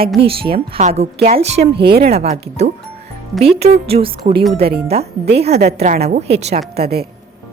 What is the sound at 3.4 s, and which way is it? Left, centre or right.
Speech, right.